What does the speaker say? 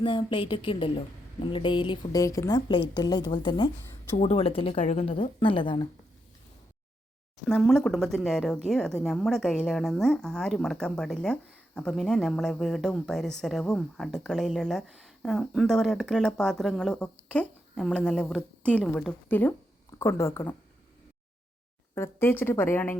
പ്ലേറ്റൊക്കെ ഉണ്ടല്ലോ, നമ്മൾ daily food കഴിക്കുന്ന പ്ലേറ്റെല്ലാം ഇതുപോലെ തന്നെ ചൂടുവെള്ളത്തിൽ കഴുകുന്നത് നല്ലതാണ്. നമ്മളെ കുടുംബത്തിന്റെ ആരോഗ്യം അത് നമ്മുടെ കയ്യിലാണെന്ന് ആരും മറക്കാൻ പാടില്ല. അപ്പം പിന്നെ നമ്മളെ വീടും പരിസരവും അടുക്കളയിലുള്ള എന്താ പറയുക, അടുക്കളയിലുള്ള പാത്രങ്ങളും ഒക്കെ നമ്മൾ നല്ല വൃത്തിയിലും വെടുപ്പിലും കൊണ്ടുവെക്കണം. പ്രത്യേകിച്ചിട്ട് പറയുകയാണെങ്കിൽ.